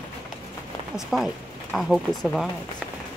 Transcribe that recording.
A spike. I hope it survives.